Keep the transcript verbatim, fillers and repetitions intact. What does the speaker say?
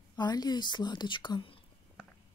Алия и Сладочка.